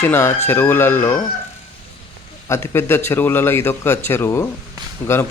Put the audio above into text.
చెరువులలో అతిపెద్ద చెరువులలో ఇదొక చెరువు.